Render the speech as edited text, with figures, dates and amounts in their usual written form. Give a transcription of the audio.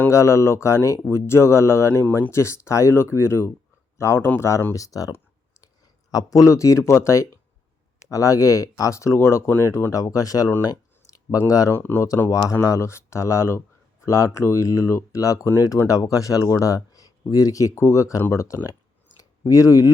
రంగాలలో కానీ ఉద్యోగాల్లో కానీ మంచి స్థాయిలోకి వీరు రావటం ప్రారంభిస్తారు. అప్పులు తీరిపోతాయి. అలాగే ఆస్తులు కూడా కొనేటువంటి అవకాశాలు ఉన్నాయి. బంగారం, నూతన వాహనాలు, స్థలాలు, ఫ్లాట్లు, ఇల్లులు ఇలా కొనేటువంటి అవకాశాలు కూడా వీరికి ఎక్కువగా కనబడుతున్నాయి. వీరు ఇల్లు.